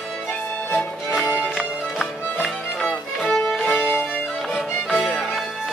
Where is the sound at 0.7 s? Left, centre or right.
Left.